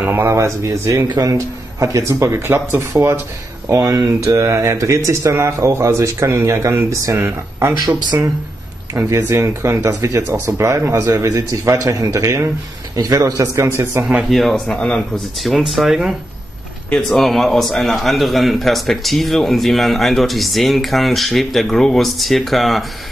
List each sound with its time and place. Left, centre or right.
0.0 s speech: right
1.0 s speech: right
3.8 s speech: right
9.1 s a man's voice: right
13.4 s speech: right
14.3 s a man's voice: centre